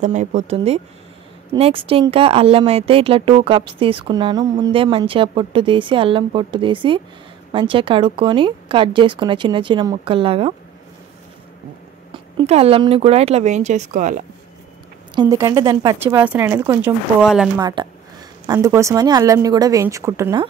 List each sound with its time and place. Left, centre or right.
0.0 s speech: right
12.1 s speech: right
15.1 s speech: centre
17.6 s speech: centre